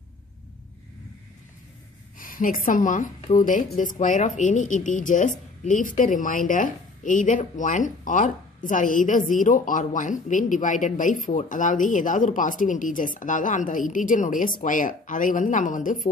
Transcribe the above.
Next sum, prove that the square of any integers leaves the remainder either 1 or sorry either 0 or 1 when divided by 4. அதாவது ஏதாவது ஒரு positive integers, அதாவது அந்த இன்டீஜர்னுடைய square, அதை வந்து நம்ம வந்து